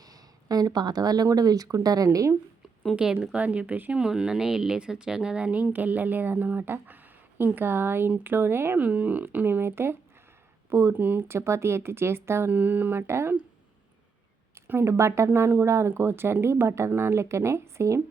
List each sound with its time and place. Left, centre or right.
0.0 s speech: right
2.9 s speech: centre
4.0 s speech: centre; by 8.8 s right
8.8 s speech: centre
14.7 s speech: right